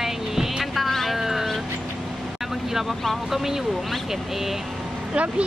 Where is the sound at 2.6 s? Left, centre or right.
Centre.